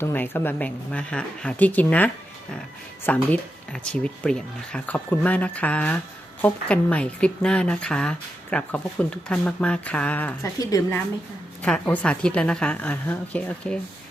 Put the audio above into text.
ตรงไหนก็มาแบ่งมาหาที่กินนะ3 ลิตรชีวิตเปลี่ยนนะคะ ขอบคุณมากนะคะ พบกันใหม่คลิปหน้านะคะกราบขอบพระคุณทุกท่านมาก ๆ ค่ะ สาธิตดื่มน้ำไหมคะ ค่ะโอสาธิตแล้วนะคะอ่าฮะโอเคโอเค